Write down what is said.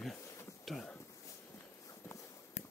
Done.